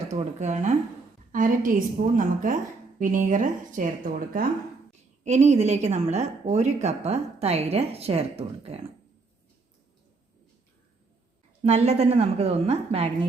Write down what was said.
ചേർത്ത് കൊടുക്കുകയാണ്. 1/2 ടീസ്പൂൺ നമുക്ക് വിനീഗർ ചേർത്ത് കൊടുക്കാം. ഇനി ഇതിലേക്ക് നമ്മൾ 1 കപ്പ് തൈര് ചേർത്ത് കൊടുക്കുകയാണ്. നല്ല തന്നെ നമുക്കിതൊന്ന് മാഗ്നേറ്റ്.